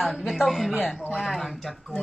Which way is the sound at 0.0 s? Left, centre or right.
Centre.